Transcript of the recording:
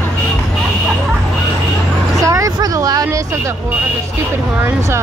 Sorry for the loudness of the stupid horns.